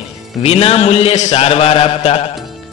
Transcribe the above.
વિનામૂલ્યે સારવાર આપતા.